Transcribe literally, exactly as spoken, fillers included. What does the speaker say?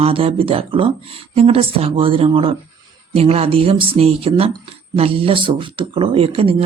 മാതാപിതാക്കളോ നിങ്ങളുടെ സഹോദരങ്ങളോ നിങ്ങളധികം സ്നേഹിക്കുന്ന നല്ല സുഹൃത്തുക്കളോ ഒക്കെ നിങ്ങൾ.